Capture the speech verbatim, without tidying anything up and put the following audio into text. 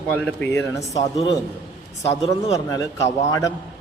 പള്ളിയുടെ പേരാണ് സദുർ എന്ന്. സദുർ എന്ന് പറഞ്ഞാൽ കവാടം.